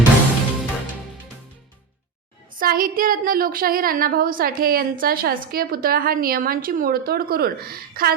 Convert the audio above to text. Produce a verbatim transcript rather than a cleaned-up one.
साहित्यरत्न लोकशाहीर अण्णाभाऊ साठे यांचा शासकीय पुतळा हा नियमांची मोडतोड करून खास.